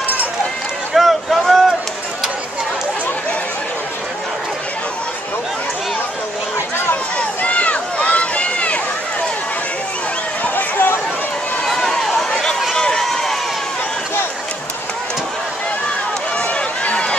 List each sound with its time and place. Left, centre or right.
0.9 s vehicle: centre
7.2 s run: left
10.4 s a sound: left
11.6 s run: centre
16.3 s run: left